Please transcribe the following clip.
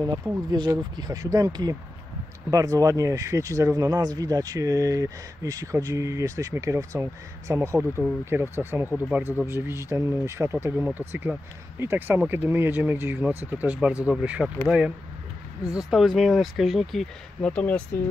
Na pół dwie żarówki H7. Bardzo ładnie świeci, zarówno nas widać, jeśli chodzi, jesteśmy kierowcą samochodu, to kierowca samochodu bardzo dobrze widzi ten światło tego motocykla i tak samo kiedy my jedziemy gdzieś w nocy, to też bardzo dobre światło daje. Zostały zmienione wskaźniki, natomiast